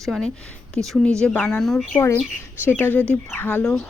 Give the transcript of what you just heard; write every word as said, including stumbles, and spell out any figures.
মানে কিছু নিজে বানানোর পরে সেটা যদি ভালো।